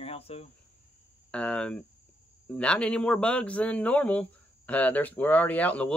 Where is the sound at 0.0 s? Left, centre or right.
Centre.